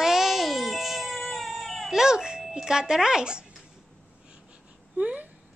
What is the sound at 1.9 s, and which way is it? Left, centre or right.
A child's voice, centre.